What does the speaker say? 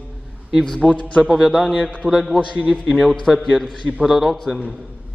i wzbudź przepowiadanie, które głosili w imię Twe pierwsi prorocy.